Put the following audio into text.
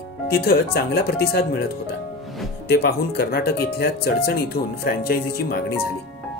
तिथं चांगला प्रतिसाद मिळत होता. ते पाहून कर्नाटक इथल्या चडचण इथून फ्रँचायझीची मागणी झाली.